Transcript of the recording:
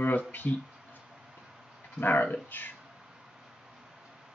Of Pete Maravich.